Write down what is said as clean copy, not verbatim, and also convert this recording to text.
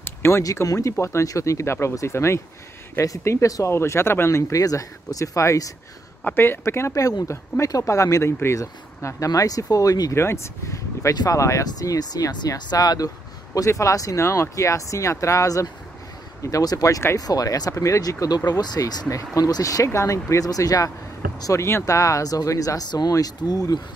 E uma dica muito importante que eu tenho que dar pra vocês também é, se tem pessoal já trabalhando na empresa, você faz a pequena pergunta: como é que é o pagamento da empresa? Ainda mais se for imigrantes, ele vai te falar, é assim, assim, assim, assado. Você falar assim, não, aqui é assim, atrasa. Então você pode cair fora. Essa é a primeira dica que eu dou pra vocês, né? Quando você chegar na empresa, você já se orientar as organizações, tudo.